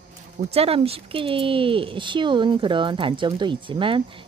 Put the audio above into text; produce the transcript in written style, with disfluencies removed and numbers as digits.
웃자람 쉽기 쉬운 그런 단점도 있지만